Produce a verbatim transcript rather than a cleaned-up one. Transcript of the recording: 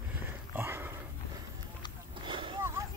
Oh.